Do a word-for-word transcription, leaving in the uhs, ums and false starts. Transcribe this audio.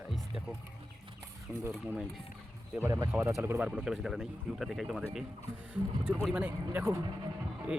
দেখো সুন্দর মুমেন্ট। এবারে আমরা খাওয়া দাওয়া চালু করবো, আর ব্লগটা বেশি দাঁড়া নেই। ভিউটা দেখাই তোমাদেরকে, প্রচুর পরিমাণে দেখো। এই।